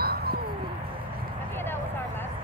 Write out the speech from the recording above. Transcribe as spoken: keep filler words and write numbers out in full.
I think that was our last.